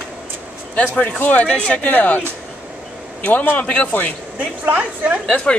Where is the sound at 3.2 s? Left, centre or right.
Left.